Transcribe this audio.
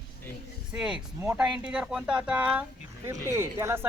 Six. मोठा integer कोणता आता? 50. त्याला.